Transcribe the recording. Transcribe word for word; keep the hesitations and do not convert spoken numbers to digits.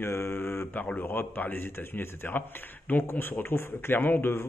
euh, par l'Europe, par les États-Unis, et cetera. Donc on se retrouve clairement de,